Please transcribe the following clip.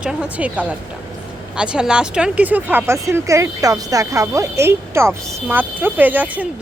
হচ্ছে এই কালারটা। আচ্ছা, লাস্ট ওয়ান কিছু ফাপা সিল্কের টপস দেখাবো। এই টপস মাত্র পেয়ে যাচ্ছেন।